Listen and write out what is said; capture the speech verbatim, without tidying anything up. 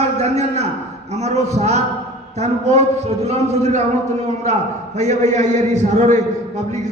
জানিয়েন না, আমারও স্যার তার বহুত সজুলাম চৌধুরী আমার তো আমরা ভাইয়া ভাইয়া আইয়ারি স্যাররে পাবলিক।